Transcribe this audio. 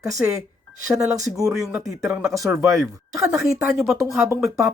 Kasi siya na lang siguro yung natitirang nakasurvive. Tsaka nakita nyo ba tong habang